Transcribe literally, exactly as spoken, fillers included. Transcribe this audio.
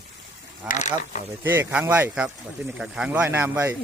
เอาครับเอาไปเทค้างไว้ครับบัดนี้ก็ค้างร้อยน้ำไว้